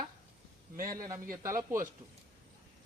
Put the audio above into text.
ಮೇಲೆ ನಮಗೆ ತಲುಪುವಷ್ಟು.